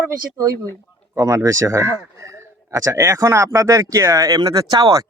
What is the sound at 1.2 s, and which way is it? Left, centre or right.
A man's voice, right.